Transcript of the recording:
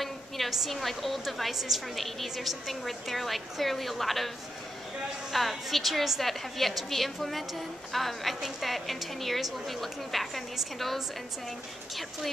Seeing like old devices from the 80s or something where there are like clearly a lot of features that have yet to be implemented. I think that in 10 years we'll be looking back on these Kindles and saying, can't believe